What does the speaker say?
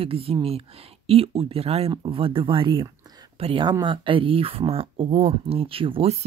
К зиме и убираем во дворе. Прямо рифма. О, ничего себе!